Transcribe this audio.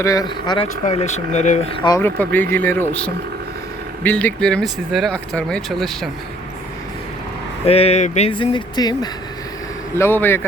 Araç paylaşımları, Avrupa bilgileri olsun. Bildiklerimi sizlere aktarmaya çalışacağım. Benzinlikteyim. Lavaboya.